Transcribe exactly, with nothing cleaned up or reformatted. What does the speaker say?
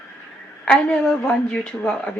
I never want you to walk away.